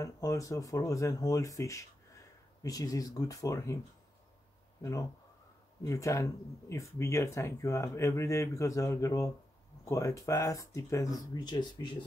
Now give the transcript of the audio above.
Also frozen whole fish, which is good for him. You know, you can, if bigger tank you have every day, because they grow up quite fast, depends which species.